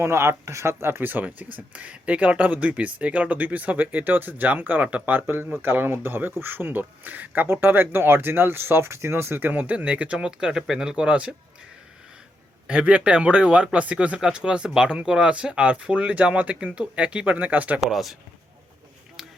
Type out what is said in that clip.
মনে হয় 8, 7-8 পিস হবে, ঠিক আছে। এই কালারটা হবে 2 পিস, এই কালারটা 2 পিস হবে। এটা হচ্ছে জাম কালারটা, পার্পেল কালারের মধ্যে হবে, খুব সুন্দর। কাপড়টা হবে একদম original soft chinon সিল্কের মধ্যে। নেকে চমৎকার একটা প্যানেল করা আছে, হেভি একটা embroidery work plus সিকোয়েন্সের কাজ করা আছে, বাটন করা আছে। আর ফুললি জামাতে কিন্তু একই প্যাটার্নের কাজটা করা আছে।